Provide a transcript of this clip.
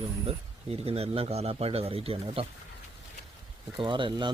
ഉണ്ട്. ഈ ഇരിക്കുന്ന എല്ലാം കാലാപ്പാടിയുടെ വെറൈറ്റിയാണ് കേട്ടോ. മിക്കവാറും എല്ലാം.